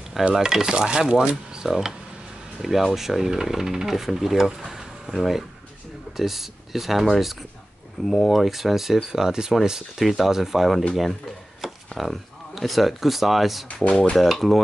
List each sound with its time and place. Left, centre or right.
0.4 s speech: centre
4.6 s a sound: centre
5.1 s speech: centre
8.1 s speech: centre
11.6 s a sound: centre
12.0 s speech: centre
13.8 s speech: left
14.1 s speech: centre